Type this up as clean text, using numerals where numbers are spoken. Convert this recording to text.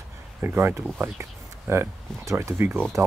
They're going to like try to wiggle it out.